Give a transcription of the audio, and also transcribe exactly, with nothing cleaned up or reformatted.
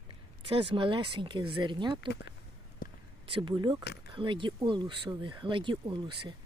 Це з малесеньких зерняток цибульок гладіолусових, гладіолуси.